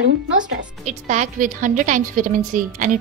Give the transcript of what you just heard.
No stress. It's packed with 100 times vitamin C and it